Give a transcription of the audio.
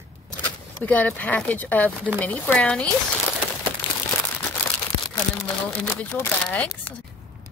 We got a package of the mini brownies. Come in little individual bags.